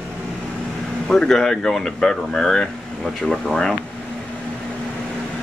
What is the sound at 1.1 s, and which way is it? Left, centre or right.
Speech, centre.